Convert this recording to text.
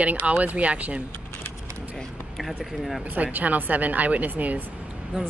Getting Awa's reaction. Okay, I have to clean it up. It's like Channel 7 Eyewitness News.